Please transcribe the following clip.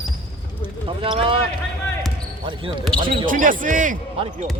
나쁘지 않아. 많이 비는데? 많이 비어. 준비야 스윙. 많이 비어.